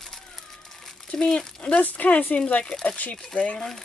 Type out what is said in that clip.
To me, this kind of seems like a cheap thing.